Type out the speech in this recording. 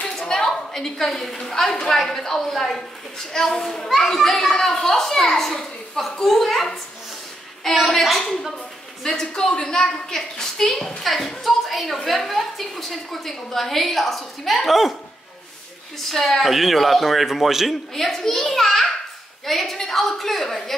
.nl en die kan je nog uitbreiden met allerlei XL onderdelen eraan vast. Dat je een soort parcours hebt. En met de code Nagelkerkjes10 krijg je tot 1 november 10% korting op het hele assortiment. Oh. Dus, nou, Junior laat het nog even mooi zien. Je hebt hem, ja, je hebt hem in alle kleuren. Je